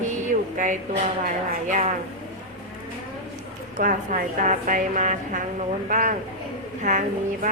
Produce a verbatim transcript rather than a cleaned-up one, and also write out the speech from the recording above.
ที่อยู่ไกลตัวหลาย ๆ อย่าง กวาดสายตาไปมาทางโน้นบ้าง ทางนี้บ้าง